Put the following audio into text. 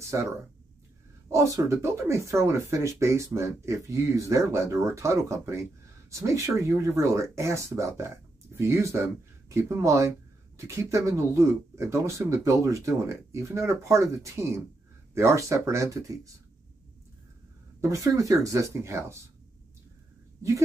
Also, the builder may throw in a finished basement if you use their lender or title company, so make sure you and your realtor asked about that. If you use them, keep in mind to keep them in the loop and don't assume the builder's doing it. Even though they're part of the team, they are separate entities. Number three, with your existing house. You can